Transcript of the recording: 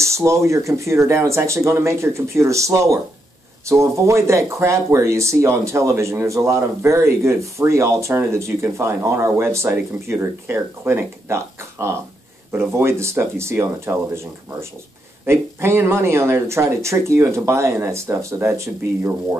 Slow your computer down. It's actually going to make your computer slower. So avoid that crapware you see on television. There's a lot of very good free alternatives you can find on our website at computercareclinic.com. But avoid the stuff you see on the television commercials. They're paying money on there to try to trick you into buying that stuff, so that should be your warning.